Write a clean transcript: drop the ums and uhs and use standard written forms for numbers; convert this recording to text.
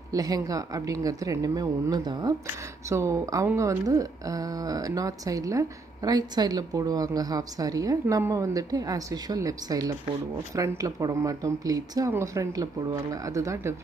லெஹெங்கா அப்படிங்கிறது ரெண்டுமே ஒன்று தான். ஸோ அவங்க வந்து நார்த் சைடில் ரைட் சைடில் போடுவாங்க ஹாஃப் சாரியை. நம்ம வந்துட்டு as usual left சைடில் போடுவோம். ஃப்ரண்ட்டில் போட மாட்டோம் ப்ளீட்ஸு, அவங்க ஃப்ரண்ட்டில் போடுவாங்க. அதுதான் டிஃப்ரென்ஸ்.